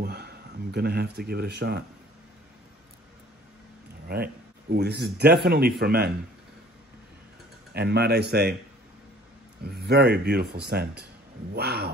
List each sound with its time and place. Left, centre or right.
0.0 s speech: right
4.1 s speech: right
7.7 s speech: right
9.6 s speech: right